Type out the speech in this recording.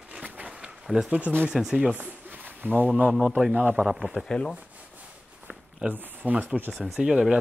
El estuche es muy sencillo, no trae nada para protegerlo. Es un estuche sencillo, debería